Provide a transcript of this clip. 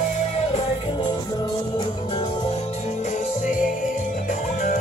Like an eagle to the sea.